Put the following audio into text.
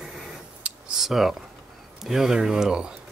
So, the other little